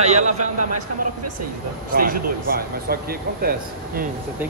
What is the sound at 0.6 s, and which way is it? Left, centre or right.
Speech, right.